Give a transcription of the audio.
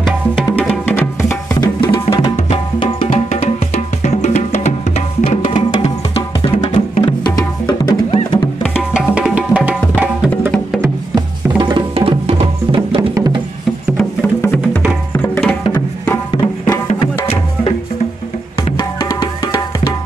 (no speech)